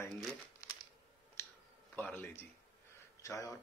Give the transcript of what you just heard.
खाएंगे पार्ले जी चाय और।